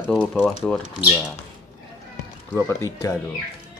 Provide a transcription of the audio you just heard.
Tuh bawah tuh ada 2 per 3 tuh.